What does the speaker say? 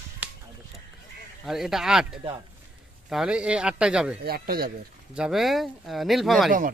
আর এটা 8। এটা তাহলে এই 8টাই যাবে। এই 8টা যাবে। যাবে নীলফামারী।